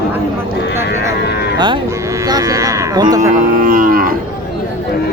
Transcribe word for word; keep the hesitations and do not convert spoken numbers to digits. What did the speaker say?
হ্যাঁ, পঞ্চাশ টাকা।